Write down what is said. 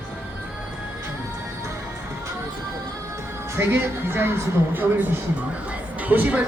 세계 디자인 수도 WDC 도시발.